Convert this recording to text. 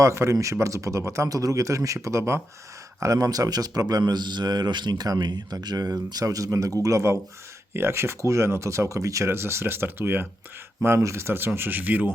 Akwarium mi się bardzo podoba. Tamto drugie też mi się podoba, ale mam cały czas problemy z roślinkami, także cały czas będę googlował. I jak się wkurzę, no to całkowicie zrestartuję. Mam już wystarczająco żwiru.